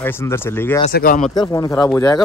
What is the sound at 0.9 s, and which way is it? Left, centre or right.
Speech, left.